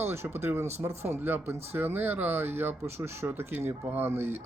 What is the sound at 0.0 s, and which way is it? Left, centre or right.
Speech, right.